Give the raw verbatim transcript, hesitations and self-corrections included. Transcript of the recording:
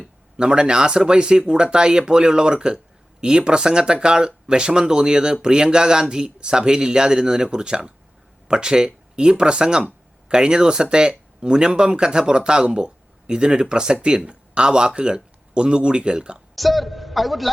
നമ്മുടെ നാസർ ഫൈസി കൂടത്തായിയെ പോലെയുള്ളവർക്ക് ഈ പ്രസംഗത്തെക്കാൾ വിഷമം തോന്നിയത് പ്രിയങ്ക ഗാന്ധി സഭയിലില്ലാതിരുന്നതിനെക്കുറിച്ചാണ്. പക്ഷേ ഈ പ്രസംഗം കഴിഞ്ഞ ദിവസത്തെ മുനമ്പം കഥ പുറത്താകുമ്പോൾ ഇതിനൊരു പ്രസക്തിയുണ്ട്. ആ വാക്കുകൾ ഒന്നുകൂടി കേൾക്കാം. Sir, I would like.